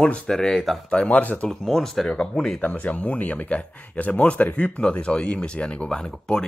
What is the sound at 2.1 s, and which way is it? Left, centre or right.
Speech, left.